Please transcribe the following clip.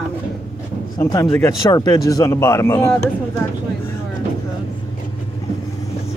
Sometimes they got sharp edges on the bottom of them. Yeah, this one's actually newer. So.